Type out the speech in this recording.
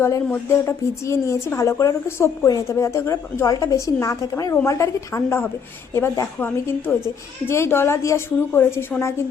জলের মধ্যে ওটা ভিজিয়ে নিয়েছি, ভালো করে ওটাকে সোপ করে নিতে হবে যাতে ওগুলো জলটা বেশি না থাকে, মানে রুমালটা আর কি ঠান্ডা হবে। এবার দেখো আমি কিন্তু ওই যে যেই ডলা দেওয়া শুরু করেছি, সোনা কিন্তু।